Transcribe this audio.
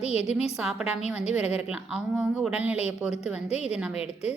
எதுவுமே சாப்பிடாமே வந்து விரதம் இருக்கலாம். அவங்கவுங்க உடல்நிலையை பொறுத்து வந்து இது நம்ம எடுத்து.